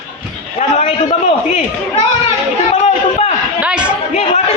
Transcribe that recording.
Yan, okay, itumba mo. Sige. Itumba mo, itumba. Nice! Sige, buhatin.